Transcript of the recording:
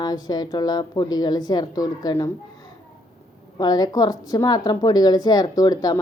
ആവശ്യമായിട്ടുള്ള പൊടികൾ ചേർത്ത് കൊടുക്കണം. വളരെ കുറച്ച് മാത്രം പൊടികൾ ചേർത്ത് കൊടുത്താൽ.